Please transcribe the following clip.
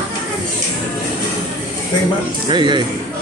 Thank you, Matt. Okay.